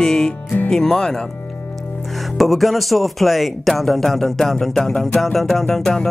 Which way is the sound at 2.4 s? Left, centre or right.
Centre.